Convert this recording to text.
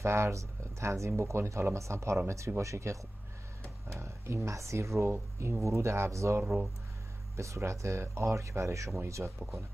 فرض تنظیم بکنید. حالا مثلا پارامتری باشه که این مسیر رو، این ورود ابزار رو به صورت arc برای شما ایجاد بکنه.